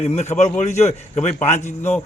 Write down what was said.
એમને ખબર પડી જોઈએ કે ભાઈ 5 ઇંચનો.